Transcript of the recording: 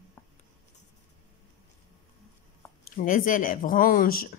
Les élèves rangent.